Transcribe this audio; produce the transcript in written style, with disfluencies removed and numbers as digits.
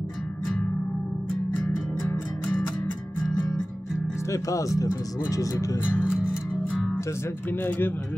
Stay positive as much as you could. Doesn't have to be negative.